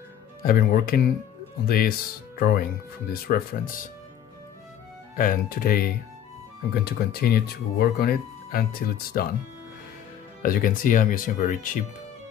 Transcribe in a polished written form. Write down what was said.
I've been working on this drawing from this reference, and today I'm going to continue to work on it until it's done. As you can see, I'm using very cheap